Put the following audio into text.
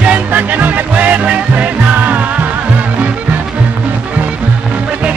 Que no me puedo entrenar. Pues que